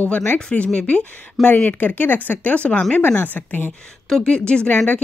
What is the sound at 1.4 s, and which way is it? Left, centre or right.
Speech, left.